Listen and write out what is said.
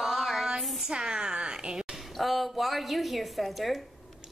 Long time. Why are you here, Feather?